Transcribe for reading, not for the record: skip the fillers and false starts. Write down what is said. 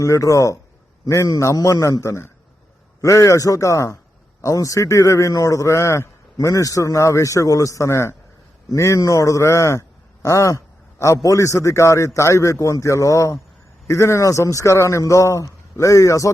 ಲೀಡ್ರು ನಿನ್ನ ಅಮ್ಮನ್ ಅಂತಾನೆ. ಲೇ ಅಶೋಕ, ಅವನ್ ಸಿಟಿ ರವಿ ನೋಡಿದ್ರೆ ಮಿನಿಸ್ಟರ್ನ ವೇಶ್ಯೆಗೋಲಿಸ್ತಾನೆ. ನೀನ್ ನೋಡಿದ್ರೆ ಆ ಪೊಲೀಸ್ ಅಧಿಕಾರಿ ತಾಯಿ ಬೇಕು ಅಂತೀಯಲ್ಲೋ, ಇದೇನೇನೋ ಸಂಸ್ಕಾರ ನಿಮ್ದು? ಲೇ ಅಶೋಕ.